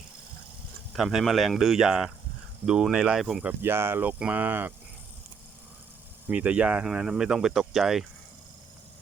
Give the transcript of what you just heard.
ทำให้แมลงดื้อยา ดูในไร่ผมครับหญ้ารกมาก มีแต่หญ้าทั้งนั้นไม่ต้องไปตกใจ